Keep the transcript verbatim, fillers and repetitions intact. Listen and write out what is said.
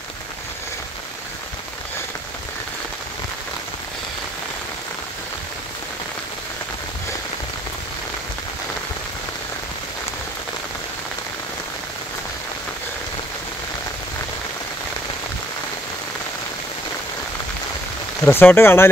Resort കാണാൻ.